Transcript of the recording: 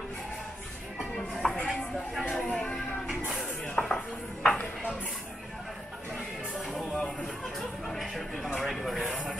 Oh wow, another chair. Chair on a regular.